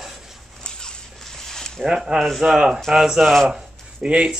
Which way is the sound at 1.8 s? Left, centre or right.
Centre.